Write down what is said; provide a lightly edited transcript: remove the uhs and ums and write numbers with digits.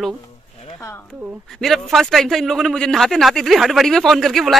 लोग। हाँ। तो मेरा फर्स्ट टाइम था, इन लोगों ने मुझे नहाते नहाते इतनी हड़बड़ी में फोन करके बुलाया।